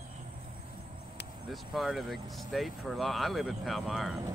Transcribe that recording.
This part of the state for a long. I live in Palmyra.